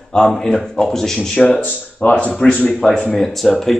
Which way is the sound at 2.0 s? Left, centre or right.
Left.